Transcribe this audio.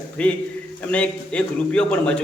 Free, એમને એક રૂપિયો પણ મજૂરી.